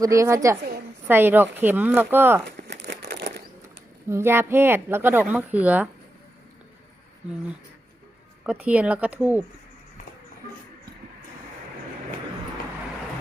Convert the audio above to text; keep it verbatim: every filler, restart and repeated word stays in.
ปกติเขาจะใส่ดอกเข็มแล้วก็ ยาแพทย์แล้วก็ดอกมะเขือ นี่นะ ก็เทียนแล้วก็ธูป